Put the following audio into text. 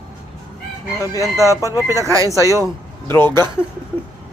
Grabe ang tapang. Ba pinakain sa'yo? Droga.